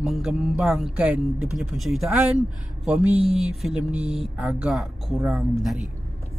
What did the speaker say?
Mengembangkan dia punya penceritaan, for me filem ni agak kurang menarik.